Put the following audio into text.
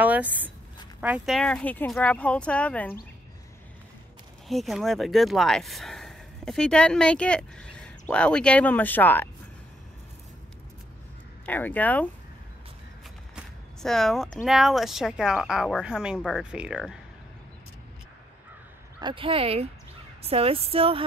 Trellis right there he can grab hold of and he can live a good life. If he doesn't make it, well, we gave him a shot. There we go. So now let's check out our hummingbird feeder. Okay, so it still